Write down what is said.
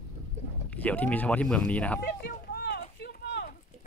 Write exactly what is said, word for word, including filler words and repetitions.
เหยี่ยวที่มีเฉพาะที่เมืองนี้นะครับ